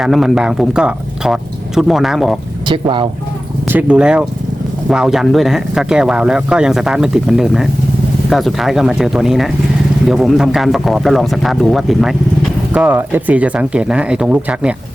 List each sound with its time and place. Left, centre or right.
0.0 s speech: centre
2.6 s speech: centre
3.7 s speech: centre